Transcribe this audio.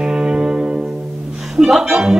Bajo.